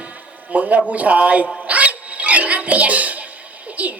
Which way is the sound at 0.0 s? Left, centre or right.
Right.